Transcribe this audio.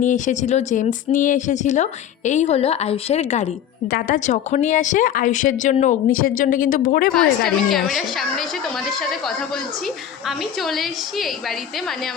নিয়ে এসেছিল, জেমস নিয়ে এসেছিল। এই হলো আয়ুষের গাড়ি। দাদা যখনই আসে আয়ুষের জন্য, অগ্নিশের জন্য কিন্তু ভরে ভরে গাড়ি নিয়ে আসে। ক্যামেরার সামনে এসে তোমাদের সাথে কথা বলছি। আমি চলে এসেছি এই বাড়িতে, মানে।